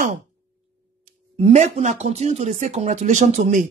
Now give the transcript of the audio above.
Make una continue to dey say congratulations to May.